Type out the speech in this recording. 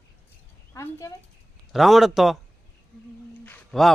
આમ કહેવાય. રાવણ જ તો. વાહ.